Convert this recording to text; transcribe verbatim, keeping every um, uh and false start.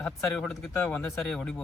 ಹತ್ತು ಸಾರಿ ಹೊಡೆದ್ಕಿಂತ ಒಂದೇ ಸಾರಿ ಹೊಡಿಬೋದು.